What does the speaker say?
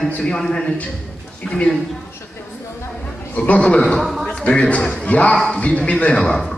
Іван Євгенович, відмінено. Одну хвилинку. Дивіться, я відмінила.